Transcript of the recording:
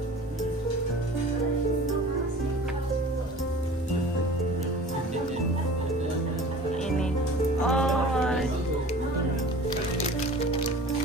Ini. Oh.